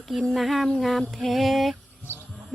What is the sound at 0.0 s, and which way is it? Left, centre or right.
Speech, centre.